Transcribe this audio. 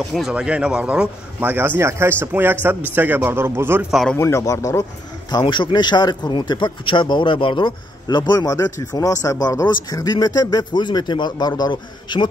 Хун задага ина, бародаро, магазин якай Сипон 121, бародаро, бозори Фаровон ина, бародаро, тамошо кунед, шаҳри Қурғонтепа, кӯчаи Баҳорай, бародаро. Любой модел телефонҳо ҳаст, бародаро, кредит метем, бефоиз метем, бародаро. Шумо.